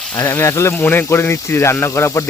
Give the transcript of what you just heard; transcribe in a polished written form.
আর আমি আসলে মনে করে নিচ্ছি যে রান্না করার পর।